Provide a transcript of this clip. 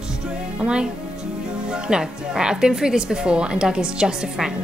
Am I? No, right, I've been through this before and Doug is just a friend.